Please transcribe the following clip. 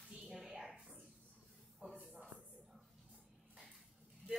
DMAIC. Focuses on 6 same time.